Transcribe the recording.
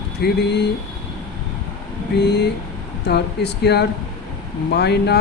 Three P তার square minus.